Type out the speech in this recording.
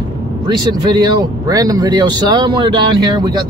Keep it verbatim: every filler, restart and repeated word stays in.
Recent video, random video, somewhere down here, we got